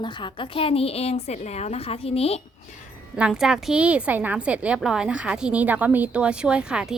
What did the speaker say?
นะคะ ก็แค่นี้เองเสร็จแล้วนะคะ ทีนี้ หลังจากที่ใส่น้ำเสร็จเรียบร้อยนะคะ ทีนี้เราก็มีตัวช่วยค่ะที่